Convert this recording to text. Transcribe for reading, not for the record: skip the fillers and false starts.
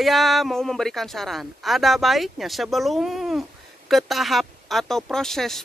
Saya mau memberikan saran, ada baiknya sebelum ke tahap atau proses